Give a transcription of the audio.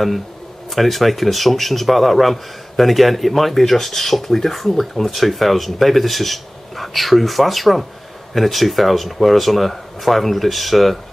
And it's making assumptions about that RAM. Then again, it might be addressed subtly differently on the 2000. Maybe this is true fast RAM in a 2000, whereas on a 500 it's